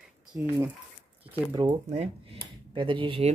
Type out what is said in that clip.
Que quebrou, né? Pedra de gelo.